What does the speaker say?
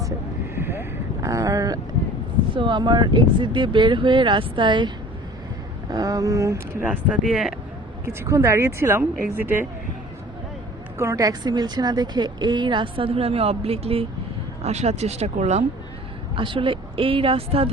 আর so আমার exit দিয়ে বের হয়ে রাস্তা দিয়ে কিছুক্ষণ দাঁড়িয়েছিলাম এক্সিটে, কোনো ট্যাক্সি মিলছে না দেখে এই রাস্তা ধরে আমি অবলিকলি আসার চেষ্টা করলাম। আসলে এই রাস্তা।